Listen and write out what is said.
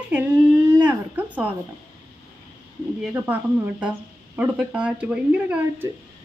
എല്ലാവർക്കും സ്വാഗതം. മുടിയൊക്കെ പറന്നു കേട്ടോ, അവിടുത്തെ കാറ്റ് ഭയങ്കര കാറ്റ്.